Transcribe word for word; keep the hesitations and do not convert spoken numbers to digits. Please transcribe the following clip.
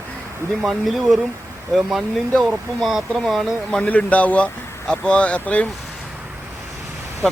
ഇനി മണ്ണിൽ വെറും ഏഹ്, മണ്ണിന്റെ ഉറപ്പ് മാത്രമാണ് മണ്ണിലുണ്ടാവുക. അപ്പോൾ എത്രയും.